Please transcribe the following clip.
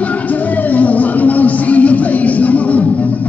My door. I don't wanna see your face no more.